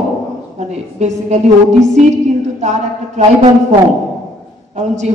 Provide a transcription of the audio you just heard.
মানে বেসিক্যালি ওডিসির কিন্তু তার একটা ট্রাইবাল ফর্ম, কারণ যে।